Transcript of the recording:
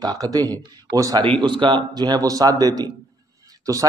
ताकतें हैं वो सारी उसका जो है वो साथ देती। तो।